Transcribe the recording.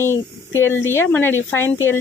তেল দিয়ে, মানে রিফাইন তেল।